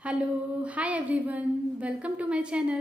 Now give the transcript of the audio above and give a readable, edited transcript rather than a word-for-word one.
Hello, hi everyone, welcome to my channel.